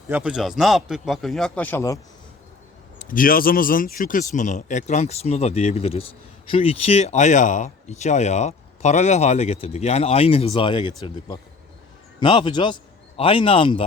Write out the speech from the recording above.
Yapacağız. Ne yaptık? Bakın yaklaşalım. Cihazımızın şu kısmını, ekran kısmını da diyebiliriz. Şu iki ayağı paralel hale getirdik. Yani aynı hizaya getirdik bakın. Ne yapacağız? Aynı anda.